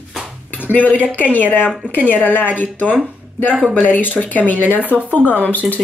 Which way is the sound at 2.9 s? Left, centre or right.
Centre.